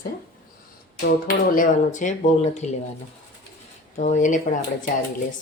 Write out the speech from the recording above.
તો થોડો લેવાનો છે, બહુ નથી લેવાનો. તો એને પણ આપણે ચાળી લેશું.